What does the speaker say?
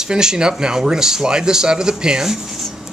Finishing up now, we're going to slide this out of the pan.